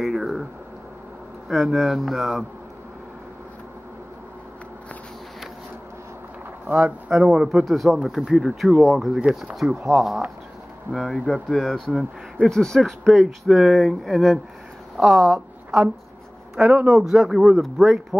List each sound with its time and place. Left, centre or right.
0.0 s a sound: centre
1.5 s speech: centre
6.7 s speech: right
7.2 s speech: centre
7.4 s speech: centre
10.9 s speech: centre
13.2 s speech: centre
16.5 s speech: right
17.1 s speech: centre